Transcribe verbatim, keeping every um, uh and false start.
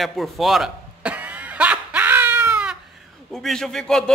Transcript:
Por fora. O bicho ficou doido.